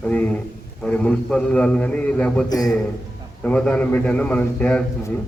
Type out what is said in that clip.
అది మరి మున్సిపల్ వాళ్ళు కానీ లేకపోతే శ్రమదానం పెట్టైనా మనం చేయాల్సింది.